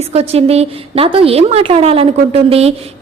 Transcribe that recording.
తీసుకొచ్చింది? నాతో ఏం మాట్లాడాలనుకుంటుంది?